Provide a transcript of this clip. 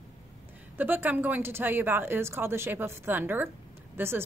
The book I'm going to tell you about is called The Shape of Thunder. This is